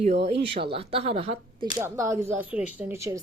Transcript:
İnşallah daha rahatlayacağım, daha güzel süreçlerin içerisinde.